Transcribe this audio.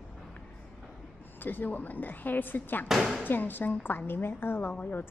这是我们的黑斯酱健身馆，里面2楼有。